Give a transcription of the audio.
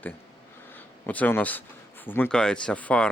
Оце у нас вмикається фара.